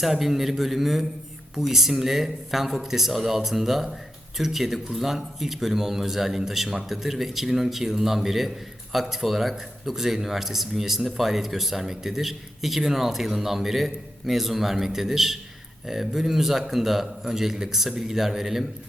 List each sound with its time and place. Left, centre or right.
0.0 s a man's voice: centre